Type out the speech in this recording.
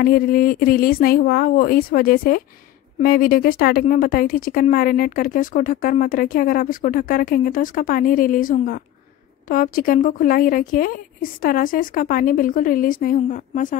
पानी रिलीज़ नहीं हुआ, वो इस वजह से मैं वीडियो के स्टार्टिंग में बताई थी चिकन मैरिनेट करके उसको ढककर मत रखिए। अगर आप इसको ढककर रखेंगे तो इसका पानी रिलीज़ होगा। तो आप चिकन को खुला ही रखिए, इस तरह से इसका पानी बिल्कुल रिलीज़ नहीं होगा। मसाला।